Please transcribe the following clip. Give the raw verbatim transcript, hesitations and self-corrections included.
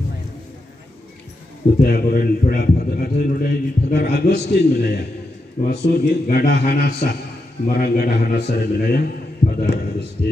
ᱱᱚᱛᱮ ᱟᱵᱚᱨᱮᱱ ᱯᱮᱲᱟ ᱯᱷᱟᱫᱟᱨ ᱟᱪᱪᱷᱟ ᱱᱚᱰᱮ ᱯᱷᱟᱫᱟᱨ ᱟᱜᱚᱥᱴᱤᱱ ᱢᱮᱱᱟᱭᱟ ᱱᱚᱣᱟ ᱥᱩᱨ ᱜᱮ ᱜᱟᱰᱟ ᱦᱟᱱᱟᱥᱟ ᱢᱟᱨᱟᱝ ᱜᱟᱰᱟ ᱦᱟᱱᱟᱥᱟ ᱨᱮ ᱢᱮᱱᱟᱭᱟ ᱯᱷᱟᱫᱟᱨ ᱟᱜᱚᱥᱴᱤᱱ।